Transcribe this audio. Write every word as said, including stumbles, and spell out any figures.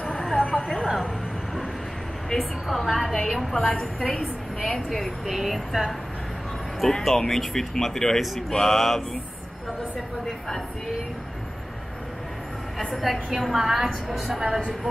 É o papelão. Esse colar aí é um colar de três metros e oitenta. Totalmente feito com material reciclado. Para você poder fazer. Essa daqui é uma arte que eu chamo ela de